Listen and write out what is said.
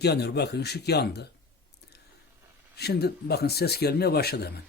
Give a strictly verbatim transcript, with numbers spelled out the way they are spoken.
Yanıyor. Bakın, ışık yandı. Şimdi bakın, ses gelmeye başladı hemen.